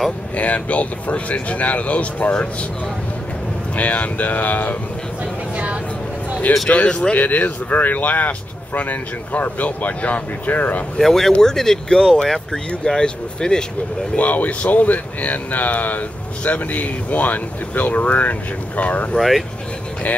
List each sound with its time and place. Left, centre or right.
0.4 s speech: left
3.7 s speech: left
6.7 s speech: left
7.2 s speech: left
11.0 s speech: centre
14.1 s speech: left
19.1 s speech: centre